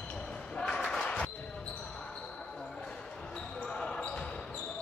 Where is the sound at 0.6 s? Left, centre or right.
Centre.